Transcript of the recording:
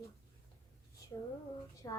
Sure.